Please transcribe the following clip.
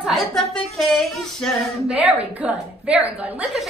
Lithification. Very good. Very good.